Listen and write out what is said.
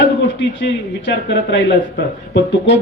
गोष्टीचे विचार करत राहिलं असतं. पण तुको.